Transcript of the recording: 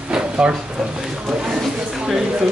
Cards.